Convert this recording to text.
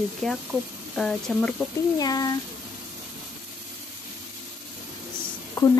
Juga jamur kupingnya.